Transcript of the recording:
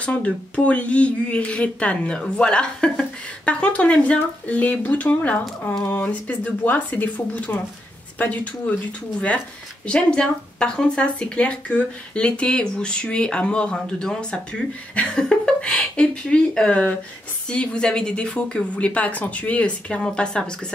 De polyuréthane, voilà. Par contre on aime bien les boutons là en espèce de bois, c'est des faux boutons, hein. C'est pas du tout ouvert. J'aime bien. Par contre ça c'est clair que l'été vous suez à mort, hein, dedans, ça pue. Et puis si vous avez des défauts que vous voulez pas accentuer, c'est clairement pas ça, parce que ça